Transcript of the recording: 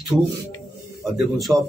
আর দেখুন সব।